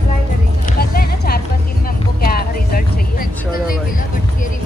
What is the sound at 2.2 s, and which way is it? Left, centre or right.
Vehicle, left.